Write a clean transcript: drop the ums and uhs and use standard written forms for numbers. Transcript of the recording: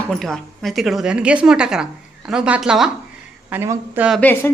झाकून ठेवा, म्हणजे तिकडं होते. आणि गॅस मोठा करा आणि मग भात लावा आणि मग बेसन.